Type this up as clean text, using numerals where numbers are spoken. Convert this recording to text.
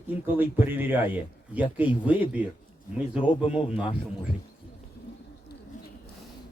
Інколи й перевіряє, який вибір ми зробимо в нашому житті.